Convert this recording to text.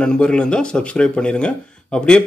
நண்பர்கள் இருந்தால் சப்ஸ்கிரைப் பண்ணிடுங்க. அப்படியே.